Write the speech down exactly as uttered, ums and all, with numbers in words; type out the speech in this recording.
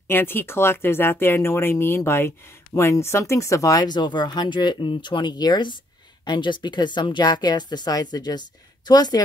Antique collectors out there know what I mean by when something survives over a hundred and twenty years, and just because some jackass decides to just toss their